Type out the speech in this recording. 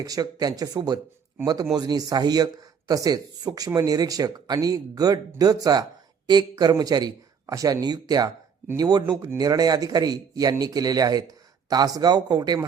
निरीक्षक, त्यांच्यासोबत मतमोजणी सहाय्यक तसेच सूक्ष्म निरीक्षक आणि गट ड चा एक कर्मचारी अशा नियुक्त्या निवडणूक निर्णय अधिकारी यांनी केलेल्या आहेत. तासगाव कवठे.